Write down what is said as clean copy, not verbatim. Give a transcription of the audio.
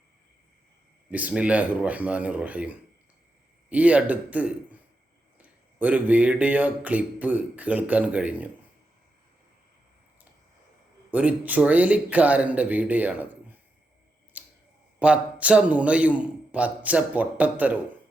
ബിസ്മില്ലാഹിർ റഹ്മാനിർ റഹീം. ഈ അടുത്ത് ഒരു വീഡിയോ ക്ലിപ്പ് കേൾക്കാൻ കഴിഞ്ഞു. ഒരു ചുഴലിക്കാരന്റെ വീഡിയോയാണത്. പച്ച നുണയും പച്ച പൊട്ടത്തരവും.